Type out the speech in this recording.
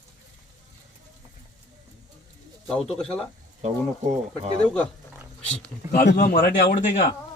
चावतो कशाला? चावू नको. फटके देऊ का? कालू, तुला मराठी आवडते का?